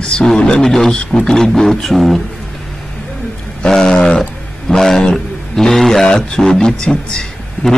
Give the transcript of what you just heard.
So let me just quickly go to my layer to edit it.